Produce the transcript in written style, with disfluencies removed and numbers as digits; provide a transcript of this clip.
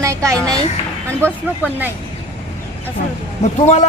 नाही, काय नाही आणि बसलो पण नाही असं. मग तुम्हाला.